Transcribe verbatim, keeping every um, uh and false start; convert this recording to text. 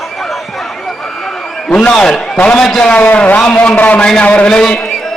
முன்னாள் தலைமைச் செயலாளர் ராம்மோகன் ராவ் நைனா அவர்களை.